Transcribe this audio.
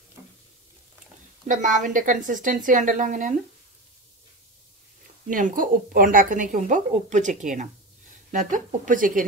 ഇവിടെ മാവിന്റെ കൺസിസ്റ്റൻസി കണ്ടല്ലോ അങ്ങനെയാണ്. ഇനി നമുക്ക് ഉപ്പ് ഉണ്ടാക്കുന്നതിന് മുമ്പ് ഉപ്പ് ചെക്ക് ചെയ്യണം. ഇതിനകത്ത് ഉപ്പ് ചെക്ക് ചെയ്യണം.